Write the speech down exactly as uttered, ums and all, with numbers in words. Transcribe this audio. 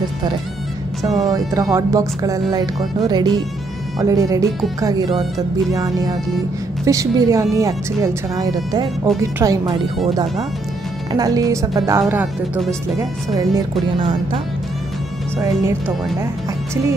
ಇರ್ತಾರೆ. ಸೊ ಈ ಥರ ಹಾಟ್ ಬಾಕ್ಸ್ಗಳೆಲ್ಲ ಇಟ್ಕೊಂಡು ready, already ready cook ಆಗಿರೋವಂಥದ್ದು biryani ಆಗಲಿ, ಫಿಶ್ ಬಿರಿಯಾನಿ ಆ್ಯಕ್ಚುಲಿ ಅಲ್ಲಿ ಚೆನ್ನಾಗಿರುತ್ತೆ, ಹೋಗಿ ಟ್ರೈ ಮಾಡಿ ಹೋದಾಗ. ಆ್ಯಂಡ್ ಅಲ್ಲಿ ಸ್ವಲ್ಪ ದಾವರ ಆಗ್ತಿತ್ತು ಬಿಸಿಲಿಗೆ, ಸೊ ಎಳ್ನೀರು ಕುಡಿಯೋಣ ಅಂತ ಸೊ ಎಳ್ನೀರು ತೊಗೊಂಡೆ. ಆ್ಯಕ್ಚುಲಿ.